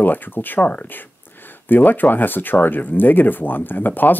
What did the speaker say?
Electrical charge. The electron has a charge of -1, and the